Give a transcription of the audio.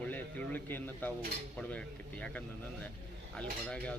ಒಳ್ಳೆಯ ತಿಳುವಳಿಕೆಯನ್ನು ತಾವು ಕೊಡಬೇಕಾಗ್ತೈತಿ. ಯಾಕಂತಂದರೆ ಅಲ್ಲಿ ಹೋದಾಗ.